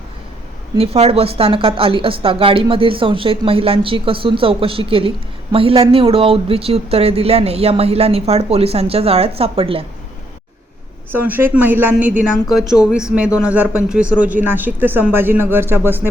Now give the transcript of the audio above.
निफाड बसस्थानकात आली असता गाडीमधील संशयित महिलांची कसून चौकशी केली. महिलांनी उडवाउडवीची उत्तरे दिल्याने या महिला निफाड पोलिसांच्या जाळ्यात सापडल्या. संशयित महिलांनी दिनांक 24 मे 2025 रोजी नाशिक ते संभाजीनगरच्या बसने.